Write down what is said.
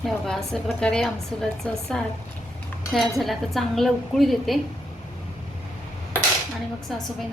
हे बघा, अशा प्रकारे आमसुलाचं सार तयार झालं. आता चांगलं उकळू देते आणि मग सासूबाई.